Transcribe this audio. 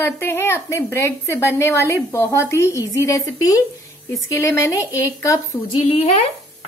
करते हैं अपने ब्रेड से बनने वाले बहुत ही इजी रेसिपी। इसके लिए मैंने 1 कप सूजी ली है।